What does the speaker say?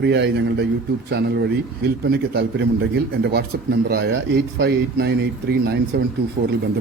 ഫ്രീയായി ഞങ്ങളുടെ YouTube channel വഴി വിൽപ്പനയ്ക്ക് താല്പര്യമുണ്ടെങ്കിൽ എന്റെ വാട്സപ്പ് നമ്പറായ 8589839724-ൽ.